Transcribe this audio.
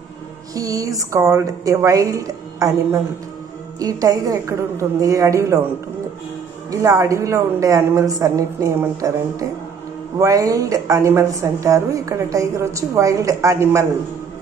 He is called a wild animal. ఈ tiger ఎక్కడ ఉంటుంది? అడవిలో ఉంటుంది. ఇలా అడవిలో ఉండే అనిమల్స్ అన్నిటిని ఏమంటారంటే వైల్డ్ అనిమల్స్ అంటారు. ఇక్కడ టైగర్ వచ్చి వైల్డ్ అనిమల్.